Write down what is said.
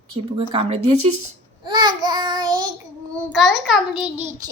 খেপুকে কামড়ে দিয়েছিস? না, এই গালে কামড়ে দিয়েছে।